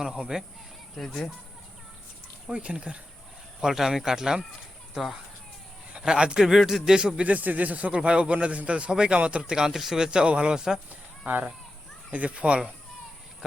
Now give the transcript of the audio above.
হবে। তো এই যে ওইখানকার ফলটা আমি কাটলাম। তো আর আজকের ভিডিওটি দেশ ও বিদেশ থেকে যেসব সকল ভাই ও বোনরা দেখছেন, তাদের সবাইকে আমার তরফ থেকে আন্তরিক শুভেচ্ছা ও ভালোবাসা। আর এই যে ফল।